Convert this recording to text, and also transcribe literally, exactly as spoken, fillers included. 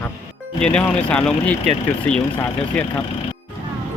เย็นในห้องโดยสารลงที่ เจ็ดจุดสี่ องศาเซลเซียสครับ